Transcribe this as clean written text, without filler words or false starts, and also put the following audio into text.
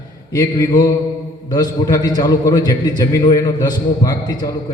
એક વીઘો 10 ગુઠાથી ચાલુ કરો, જેટલી જમીન હોય એનો 10મો ભાગથી ચાલુ.